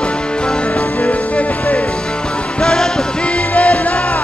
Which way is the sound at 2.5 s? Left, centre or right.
Centre.